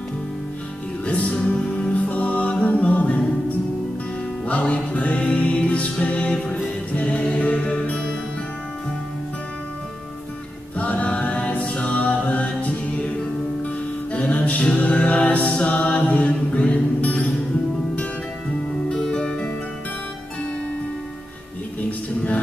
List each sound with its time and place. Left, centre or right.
1.0 s music: left
10.8 s music: left
14.1 s music: left
18.9 s music: centre